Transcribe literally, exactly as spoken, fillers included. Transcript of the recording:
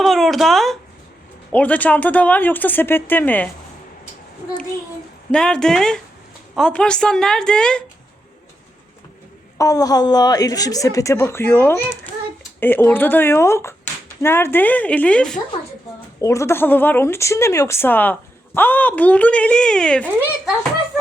Var orada. Orada çanta da var, yoksa sepette mi? Burada değil. Nerede? Alparslan nerede? Allah Allah, Elif şimdi sepete bakıyor. E orada da yok. Nerede Elif? Burada mı acaba? Orada da halı var. Onun içinde mi yoksa? Aa, buldun Elif. Evet, Alparslan.